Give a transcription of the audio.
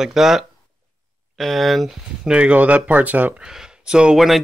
Like that. And there you go, that part's out. So when I